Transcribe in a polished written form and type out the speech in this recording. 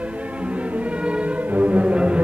(no speech)